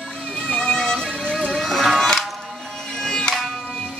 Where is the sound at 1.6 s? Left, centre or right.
Centre.